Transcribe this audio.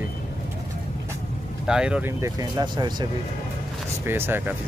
Tyre और rim देखें, left side से भी स्पेस है काफ़ी।